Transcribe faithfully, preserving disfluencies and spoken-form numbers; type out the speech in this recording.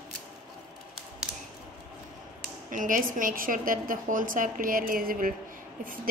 And guys, make sure that the holes are clearly visible. If